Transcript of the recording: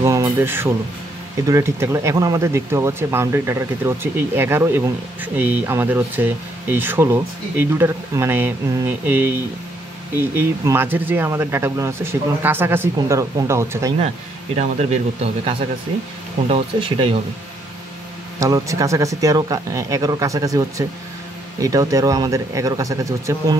এবং আমাদের 16, এই দুটো ঠিক থাকলো। এখন আমাদের দেখতে হবে হচ্ছে বাউন্ডারি ডাটার ক্ষেত্রে হচ্ছে এই 11 এবং এই আমাদের হচ্ছে এই 16, এই দুটার মানে এই এই এই মাঝের যে আমাদের ডাটাগুলো আছে সেগুলোর কাছাকাছি কোনটা কোনটা হচ্ছে, তাই না? এটা আমাদের বের করতে হবে, কাছাকাছি কোনটা হচ্ছে সেটাই হবে। তাহলে হচ্ছে কাছাকাছি 13, 11-র কাছাকাছি হচ্ছে, এটাও 13 আমাদের 11 কাছাকাছি হচ্ছে।